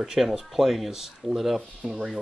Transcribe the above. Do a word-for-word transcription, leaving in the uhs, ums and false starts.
Channel's playing is lit up in the regular.